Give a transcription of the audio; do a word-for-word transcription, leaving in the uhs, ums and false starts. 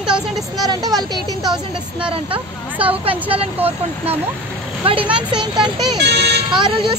Thousand ఇస్తున్నారంటే వాళ్ళకి eighteen thousand ఇస్తున్నారంట. So అవి పెంచాలని కోరుకుంటున్నాము. మా డిమాండ్స్ ఏంటంటే ఆర్ఎల్యూ.